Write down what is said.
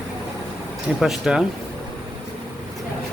এই পাশটা।